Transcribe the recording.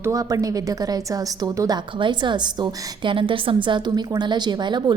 तो आपण नैवेद्य करायचा असतो, तो दाखवायचा असतो. त्यानंतर समजा तुम्ही कोणाला जेवायला.